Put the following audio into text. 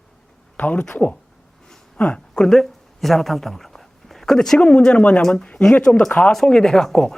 다 얼어 죽어. 그런데 이산화탄소 때문에 그런 거예요. 근데 지금 문제는 뭐냐면 이게 좀 더 가속이 돼갖고.